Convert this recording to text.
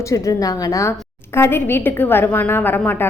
யோசிச்சுட்டு இருந்தாங்கன்னா கதிர் வீட்டுக்கு வருவானா வரமாட்டானா?